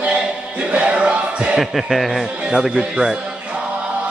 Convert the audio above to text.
Another good track.